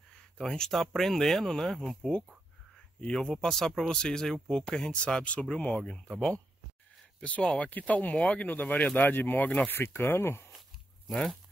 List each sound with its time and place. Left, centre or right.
0.1 s speech: centre
5.8 s speech: centre
7.2 s speech: left
9.8 s speech: left
11.1 s speech: centre